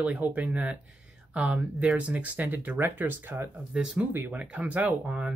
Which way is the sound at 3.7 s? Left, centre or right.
Centre.